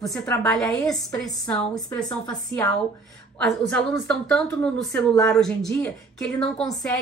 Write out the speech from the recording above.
Você trabalha a expressão, expressão facial. Os alunos estão tanto no celular hoje em dia que ele não consegue.